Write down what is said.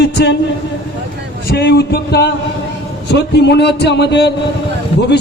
দিচ্ছেন, সেই উদ্যোগটা সত্যি মনে হচ্ছে আমাদের ভবিষ্যৎ।